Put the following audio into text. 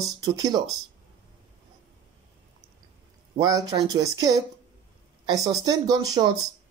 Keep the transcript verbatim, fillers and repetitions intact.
To kill us. While trying to escape, I sustained gunshots.